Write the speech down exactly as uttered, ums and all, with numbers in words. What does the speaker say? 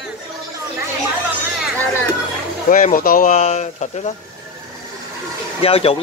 Của em một tô uh, thịt đó đó. Rau trộn.